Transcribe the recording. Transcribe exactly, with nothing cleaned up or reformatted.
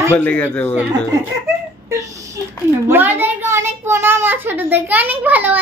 বলে গেছে বলতো। বড়দেরকে অনেক প্রণাম আর ছোটদেরকে অনেক ভালোবাসা।